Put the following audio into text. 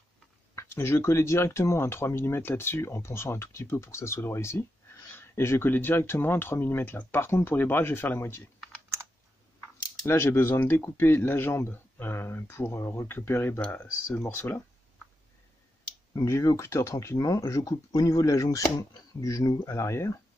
Je vais coller directement un 3 mm là-dessus en ponçant un tout petit peu pour que ça soit droit ici. Et je vais coller directement un 3 mm là. Par contre, pour les bras, je vais faire la moitié. Là, j'ai besoin de découper la jambe pour récupérer ce morceau-là. Donc j'y vais au cutter tranquillement. Je coupe au niveau de la jonction du genou à l'arrière.